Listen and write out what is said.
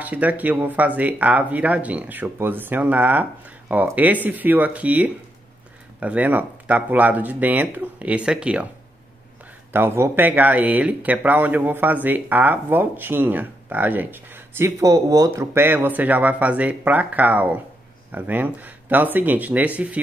Partir daqui eu vou fazer a viradinha. Deixa eu posicionar. Ó, esse fio aqui, tá vendo, ó? Tá pro lado de dentro, esse aqui, ó. Então, vou pegar ele, que é pra onde eu vou fazer a voltinha, tá, gente? Se for o outro pé, você já vai fazer pra cá, ó. Tá vendo? Então, é o seguinte, nesse fio